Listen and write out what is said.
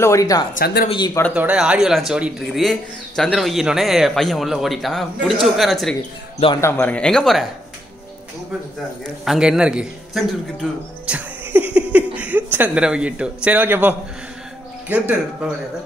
ஓடிட்டான். சந்திரமுகி படத்தோட audio launch ஓடிட்டு இருக்குது. சந்திரமுகினோடனே பையன் உள்ள ஓடிட்டான். பிடிச்சி உட்கார வச்சிருக்கு. இதோ வந்துட்டான் பாருங்க. எங்க போற? அங்க என்ன இருக்கு? சந்திரமுகி 2. சரி ஓகே போ. கேட்டு.